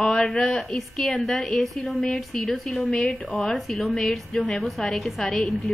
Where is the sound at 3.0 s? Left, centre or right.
Left.